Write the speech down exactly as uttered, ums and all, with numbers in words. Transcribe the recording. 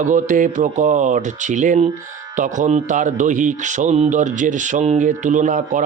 জগতে প্রকট ছিলেন, তখন তার দৈহিক সৌন্দর্যের সঙ্গে তুলনা করা।